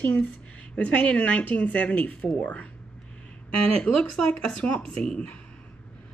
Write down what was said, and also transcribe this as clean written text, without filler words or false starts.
It was painted in 1974, and it looks like a swamp scene.